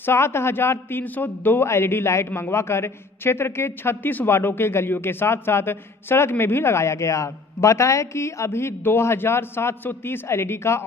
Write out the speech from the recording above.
7302 LED light मंगवाकर क्षेत्र के 36 वार्डों के गलियों के साथ साथ सड़क में भी लगाया गया। बताया कि अभी 2730 एलईडी का।